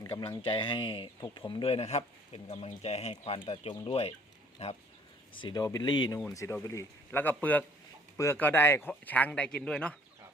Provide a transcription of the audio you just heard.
เป็นกำลังใจให้พวกผมด้วยนะครับ เป็นกำลังใจให้ควานตาจงด้วยนะครับ ซีโดบิลลี่นู่นซีโดบิลลี่ แล้วก็เปลือกก็ได้ช้างได้กินด้วยเนาะ